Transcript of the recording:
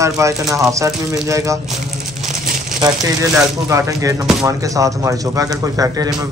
Bye करना half set में मिल जाएगा। Factory area Lyallpur garden gate number 1 के साथ हमारी शॉप है। अगर कोई फैक्ट्री एरिया में।